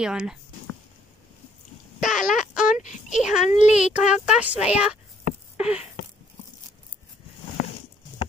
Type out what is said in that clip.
On. Täällä on ihan liikaa kasveja.